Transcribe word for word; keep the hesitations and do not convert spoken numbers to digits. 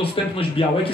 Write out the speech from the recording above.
Dostępność białek.